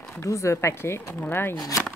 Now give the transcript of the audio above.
12 paquets. Bon là, il...